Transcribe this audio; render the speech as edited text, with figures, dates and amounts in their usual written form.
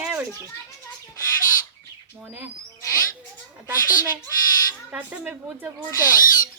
വിളിക്ക് മോനെ. തത്തമ്മേ തത്തമ്മേ, പൂച്ച പൂച്ച പറ.